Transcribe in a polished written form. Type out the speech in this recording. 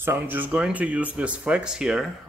So I'm just going to use this flex here.